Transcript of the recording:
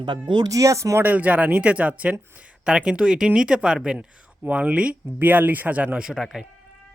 বা gorgeous model যারা নিতে চাচ্ছেন, তারা কিন্তু এটি নিতে পারবেন অনলি 42,900 টাকায়।